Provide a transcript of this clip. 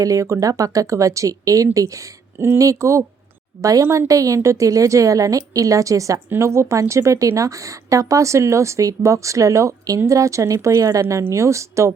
తెలియకుండా పక్కకు వచ్చి, ఏంటి నీకు భయం అంటే ఏంటో తెలియజేయాలని ఇలా చేశా. నువ్వు పంచిపెట్టిన టపాసుల్లో స్వీట్ బాక్స్లలో ఇంద్ర చనిపోయాడన్న న్యూస్తో.